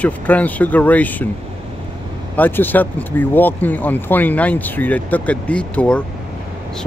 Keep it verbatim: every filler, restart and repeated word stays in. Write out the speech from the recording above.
Of Transfiguration. I just happened to be walking on twenty-ninth Street. I took a detour. So